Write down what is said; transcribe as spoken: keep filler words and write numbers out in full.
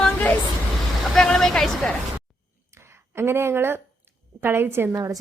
Guys. അപ്പൊ ഞങ്ങൾ പോയി കഴിച്ചിട്ട് വരാം. അങ്ങനെ ഞങ്ങൾ കടയിൽ ചെന്ന് അവിടെ.